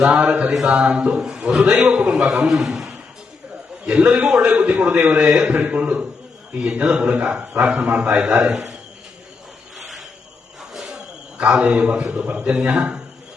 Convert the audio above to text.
ಉದಾರ ಚರಿತಾನಂತು ವಸುದೈವ ಕುಟುಂಬಕಂ. ಎಲ್ಲರಿಗೂ ಒಳ್ಳೆ ಬುದ್ಧಿ ಕೊಡು ದೇವರೇ ಅಂತ ಹೇಳಿಕೊಂಡು ಈ ಯಜ್ಞದ ಮೂಲಕ ಪ್ರಾರ್ಥನೆ ಮಾಡ್ತಾ ಇದ್ದಾರೆ. ಕಾಲೇ ವರ್ಷದ ಪರ್ಜನ್ಯ.